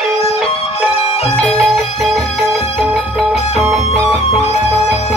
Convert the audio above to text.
(no speech)